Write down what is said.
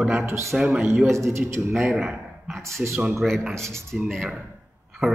Order to sell my USDT to Naira at 616 Naira.